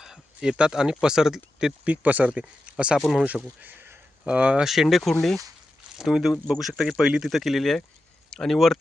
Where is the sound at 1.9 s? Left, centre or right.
Right.